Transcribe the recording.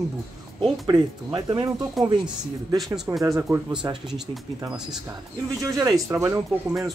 Ou preto, mas também não tô convencido. Deixa aqui nos comentários a cor que você acha que a gente tem que pintar nossa escada. E no vídeo de hoje era isso, trabalhei um pouco menos.